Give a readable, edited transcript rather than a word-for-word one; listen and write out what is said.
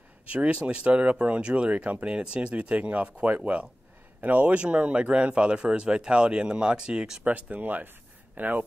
She recently started up her own jewelry company, and it seems to be taking off quite well. And I'll always remember my grandfather for his vitality and the moxie he expressed in life. And I will